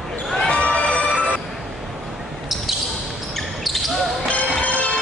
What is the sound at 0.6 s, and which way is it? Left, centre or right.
Music, left.